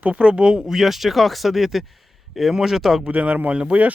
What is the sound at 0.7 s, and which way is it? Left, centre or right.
Speech, centre.